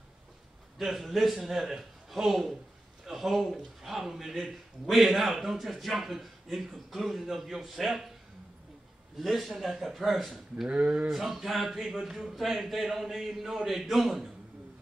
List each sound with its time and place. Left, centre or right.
0.7 s speech: centre
9.2 s speech: centre
10.7 s speech: right
11.1 s speech: centre